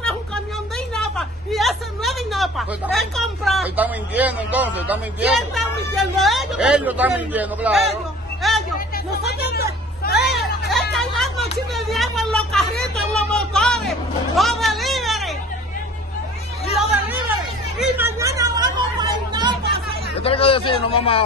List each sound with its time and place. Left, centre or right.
0.9 s a sound: centre
5.5 s speech: centre
8.4 s music: centre
8.7 s chatter: left
10.3 s chatter: centre
11.7 s a sound: centre
17.7 s chatter: centre
20.2 s speech: centre